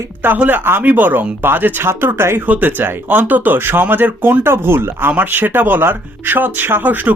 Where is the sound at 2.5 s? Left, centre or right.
Right.